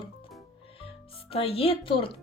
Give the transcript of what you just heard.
Стає торт.